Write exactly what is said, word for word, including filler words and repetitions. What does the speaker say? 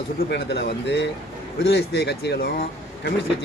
சுற்றுப்பயணத்தில் வந்து விடுதலை சிறுத்தை கட்சிகளும் கம்யூனிஸ்ட் கட்சி.